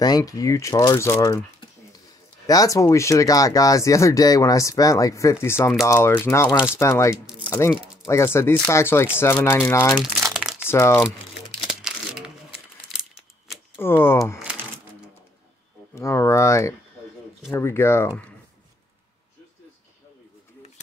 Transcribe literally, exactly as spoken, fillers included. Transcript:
Thank you, Charizard. That's what we should have got, guys, the other day when I spent like fifty some dollars. Not when I spent like, I think, like I said, these packs are like seven ninety-nine. So, oh, all right. Here we go.